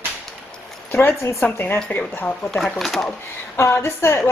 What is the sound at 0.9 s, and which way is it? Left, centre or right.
Speech, left.